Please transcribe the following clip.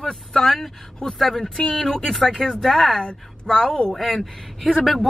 A son who's 17 who eats like his dad, Raul, and he's a big boy.